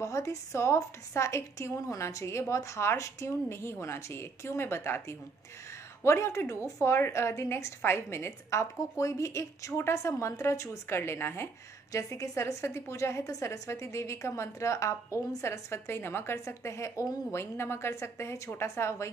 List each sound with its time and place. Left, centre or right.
0.0 s a woman's voice: left
11.9 s a woman's voice: left